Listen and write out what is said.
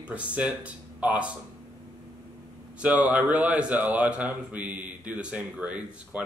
Percent awesome. So I realize that a lot of times we do the same grades quite